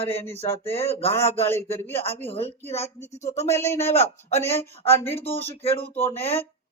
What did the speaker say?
એની સાથે ગાળાગાળી કરવી, આવી હલકી રાજનીતિ તો તમે લઈને આવ્યા અને આ નિર્દોષ ખેડૂતોને.